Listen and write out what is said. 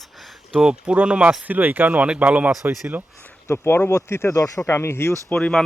তো পুরনো মাছ ছিল, এই কারণে অনেক ভালো মাছ হয়েছিল। তো পরবর্তীতে দর্শক আমি হিউজ পরিমাণ।